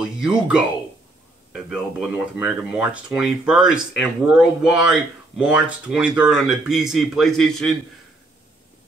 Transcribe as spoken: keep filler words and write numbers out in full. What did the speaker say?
Yugo. Available in North America March twenty-first and worldwide March twenty-third on the P C, PlayStation,